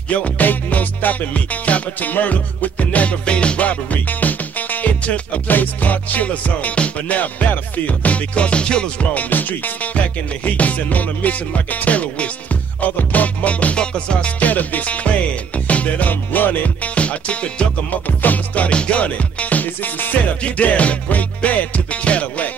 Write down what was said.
Yo, ain't no stopping me. Capital murder with an aggravated robbery. Entered a place called Chiller Zone, but now battlefield because killers roam the streets, packing the heats and on a mission like a terrorist. Other punk motherfuckers are scared of this clan that I'm running. I took a duck, a motherfucker started gunning. Is this a setup? Get down and break bad to the Cadillac.